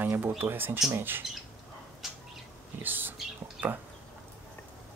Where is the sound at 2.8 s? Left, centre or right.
Right.